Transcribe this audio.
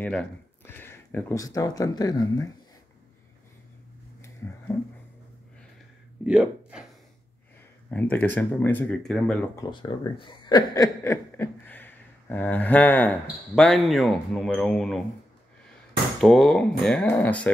Mira, el closet está bastante grande. Ajá. Yep. Hay gente que siempre me dice que quieren ver los closets, ok. Ajá. Baño número 1. Todo, yeah, se